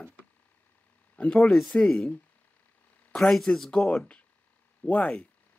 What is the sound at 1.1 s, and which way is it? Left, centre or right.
Speech, centre.